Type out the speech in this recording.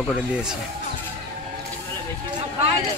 করে দিয়েছে।